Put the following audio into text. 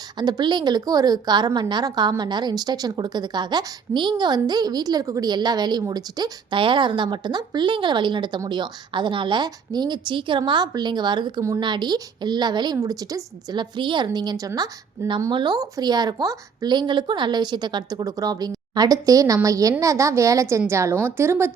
அந்த பிள்ளைங்களுக்கு ஒரு அரை மணி நேரம், 1/4 மணி நேரம் இன்ஸ்ட்ரக்ஷன் கொடுக்கறதுக்காக நீங்கள் வந்து வீட்டில் இருக்கக்கூடிய எல்லா வேலையும் முடிச்சுட்டு தயாராக இருந்தால் மட்டும்தான் பிள்ளைங்களை வழி நடத்த முடியும். அதனால் நீங்கள் சீக்கிரமாக பிள்ளைங்க வர்றதுக்கு முன்னாடி எல்லா வேலையும் முடிச்சுட்டு எல்லாம் ஃப்ரீயாக இருந்தீங்கன்னு சொன்னால் நம்மளும் ஃப்ரீயாக இருக்கோம், பிள்ளைங்களுக்கும் நல்ல விஷயத்தை கற்றுக் கொடுக்குறோம் அப்படிங்க. அடுத்து நம்ம என்ன தான் வேலை செஞ்சாலும் திரும்ப.